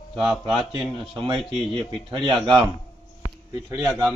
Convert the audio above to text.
તો આ પ્રાચીન સમયથી જે પીઠડિયા ગામ.